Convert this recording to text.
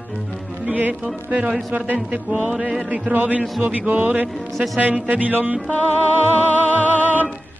Lieto però il suo ardente cuore ritrovi il suo vigore se sente di lontan.